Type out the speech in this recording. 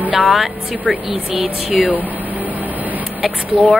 Not super easy to explore.